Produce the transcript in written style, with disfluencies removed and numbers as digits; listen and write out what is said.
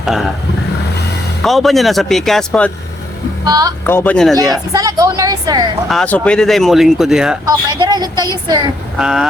Ah. Kauban niya na sa Pikas pod. Po? Kauban niya na diha. Yes, isa lag owner, sir. Ah, so pwede dai mo lingkod diha. Oh, pwede ra jud kayo, sir. Ah.